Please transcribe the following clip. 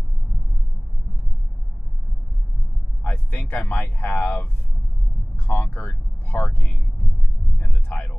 I think I might have Concord parking in the title.